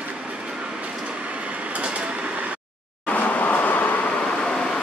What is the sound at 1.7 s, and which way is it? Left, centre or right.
Vehicle, right.